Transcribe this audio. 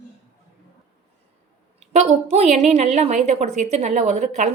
இப்போ உப்பும் எண்ணெயும் நல்லா மைதா கூட சேர்த்து நல்லா ஒரு தடவை கலந்து.